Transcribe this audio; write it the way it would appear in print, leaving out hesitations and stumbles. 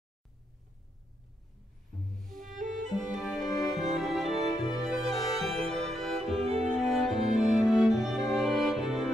(no speech)